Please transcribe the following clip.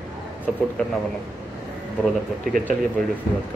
Support करना वरना brother को, ठीक है। चलिए वीडियो शुरुआत।